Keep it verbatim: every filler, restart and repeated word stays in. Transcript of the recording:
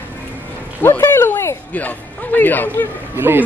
Where Kayla went? Get off. Get off. Your leg.